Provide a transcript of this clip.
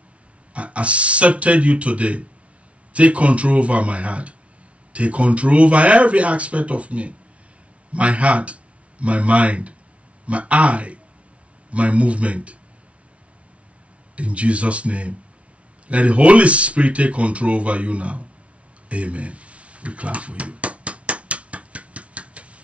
I accepted you today. Take control over my heart. Take control over every aspect of me. My heart, my mind, my eye, my movement. In Jesus' name. Let the Holy Spirit take control over you now. Amen. We clap for you.